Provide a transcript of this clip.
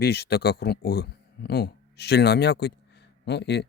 Більш така ну, щільна м'якоть. Ну і